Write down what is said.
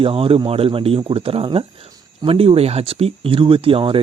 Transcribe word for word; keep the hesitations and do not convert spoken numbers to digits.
ஆறு மாடல் வண்டியும் கொடுத்துறாங்க. வண்டியுடைய ஹெச்பி இருபத்தி ஆறு.